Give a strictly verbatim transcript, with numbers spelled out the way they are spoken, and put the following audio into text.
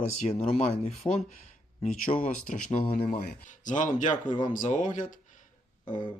Є нормальний фон, нічого страшного немає. Загалом дякую вам за огляд. Е,